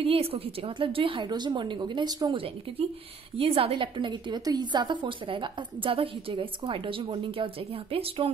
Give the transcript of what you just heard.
ये इसको खींचेगा, मतलब जो हाइड्रोजन बॉन्डिंग होगी ना स्ट्रॉन्ग हो जाएगी, क्योंकि ये ज्यादा इलेक्ट्रोनेगेटिव है तो ये ज्यादा फोर्स लगाएगा, ज्यादा खींचेगा इसको, हाइड्रोजन बॉन्डिंग क्या हो जाएगी यहाँ पे, स्ट्रॉन्ग।